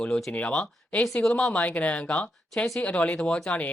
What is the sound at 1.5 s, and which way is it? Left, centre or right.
Speech, left.